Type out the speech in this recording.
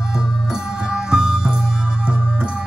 (no speech)